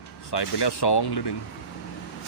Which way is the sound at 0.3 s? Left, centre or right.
Left.